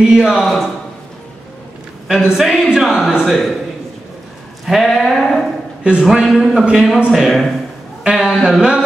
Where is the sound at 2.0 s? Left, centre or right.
Centre.